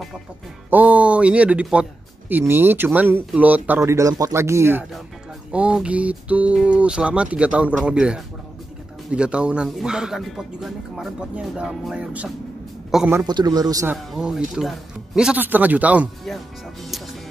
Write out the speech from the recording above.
Pot-potnya. Oh, ini ada di pot ini, cuman lo taruh di dalam pot lagi. Ya, dalam pot lagi. Oh gitu. Selama 3 tahun kurang lebih ya? Ya, kurang lebih 3 tahun. 3 tahunan. Ini baru ganti pot juga nih. Kemarin potnya udah mulai rusak. Oh, kemarin potnya udah mulai rusak. Ya, oh gitu. Pudar. Ini 1,5 juta, Om? Ya, 1,5 juta.